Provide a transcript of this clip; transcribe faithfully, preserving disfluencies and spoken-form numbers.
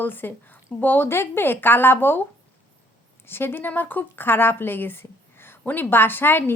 বলছে, বউ দেখবে কালা বউ। সেদিন আমার খুব খারাপ লেগেছে। উনি বাসায়।